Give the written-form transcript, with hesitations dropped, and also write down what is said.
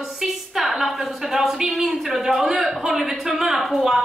Sista lappen som ska dras, så det är min tur att dra. Och nu håller vi tummarna på.